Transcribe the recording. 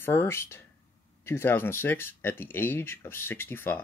1st, 2006, at the age of 65.